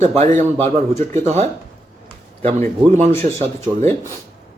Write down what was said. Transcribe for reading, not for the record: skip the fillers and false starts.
বাইরে যেমন বারবার হোঁচট খেতে হয়, তেমনি ভুল মানুষের সাথে চললে।